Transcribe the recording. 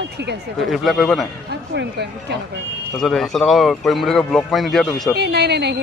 ঠিক আছে। ৰিপ্লাই কৰিব নাই? কৰিম, কৰিম, কিয় নকৰিম। তাৰপিছত আকৌ কৰিম বুলি কৈ ব্লক মাৰি নিদিয়াতো পিছত। এই নাই।